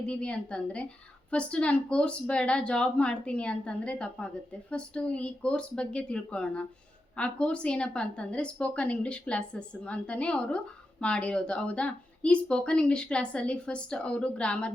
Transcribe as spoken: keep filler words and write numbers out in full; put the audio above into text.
ಇದ್ದೀವಿ ಅಂತಂದರೆ ಫಸ್ಟು ನಾನು ಕೋರ್ಸ್ ಬೇಡ, ಜಾಬ್ ಮಾಡ್ತೀನಿ ಅಂತಂದರೆ ತಪ್ಪಾಗುತ್ತೆ. ಫಸ್ಟು ಈ ಕೋರ್ಸ್ ಬಗ್ಗೆ ತಿಳ್ಕೊಳ್ಳೋಣ. ಆ ಕೋರ್ಸ್ ಏನಪ್ಪ ಅಂತಂದರೆ spoken English classes ಅಂತಲೇ ಅವರು ಮಾಡಿರೋದು, ಹೌದಾ? ಈ ಸ್ಪೋಕನ್ ಇಂಗ್ಲೀಷ್ ಕ್ಲಾಸಲ್ಲಿ ಫಸ್ಟ್ ಅವರು ಗ್ರಾಮರ್.